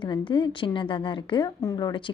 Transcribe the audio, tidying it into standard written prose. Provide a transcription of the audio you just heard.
இது வந்து சின்னதாக தான் இருக்குது. உங்களோட.